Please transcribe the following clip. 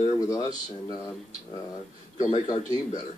There with us, and it's going to make our team better.